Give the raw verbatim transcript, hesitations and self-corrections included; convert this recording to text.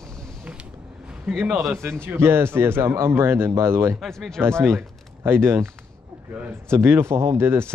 You emailed us, didn't you? Yes, yes. I'm, I'm Brandon, by the way. Nice to meet you. Nice to meet you. How you doing? Good. It's a beautiful home. Did it.